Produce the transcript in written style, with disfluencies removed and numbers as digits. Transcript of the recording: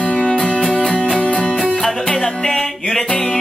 あの絵だって揺れている。